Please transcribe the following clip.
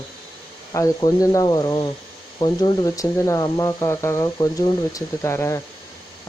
அது கொஞ்சம்தான் வரும். கொஞ்சோண்டு வச்சிருந்து நான் அம்மாக்காக கொஞ்சோண்டு வச்சிருந்து தரேன்.